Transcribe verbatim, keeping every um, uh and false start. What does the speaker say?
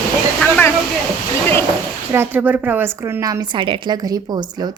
थांबा इकडे. रात्रभर प्रवास करून ना आम्ही साडेआठला घरी पोहोचलो.